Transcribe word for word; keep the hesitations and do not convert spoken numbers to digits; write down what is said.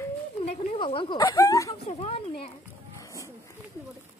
नुनायखौनो होबावो आंखौ। फिसा नुनाया।